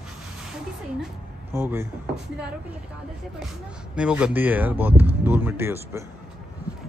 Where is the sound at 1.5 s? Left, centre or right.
Centre.